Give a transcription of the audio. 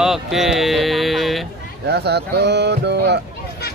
Oke. Ya, 1, 2.